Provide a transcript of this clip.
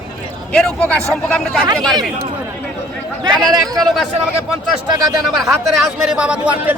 এর উপকার সম্পর্কে আপনি জানতে পারবেন। জানার একটা লোক আসছেন, আমাকে 50 টাকা দেন, আমার হাতের আজমেরি বাবা দুয়ার তেল।